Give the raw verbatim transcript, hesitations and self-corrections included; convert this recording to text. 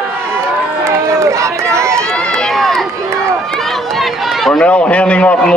Cornell handing off.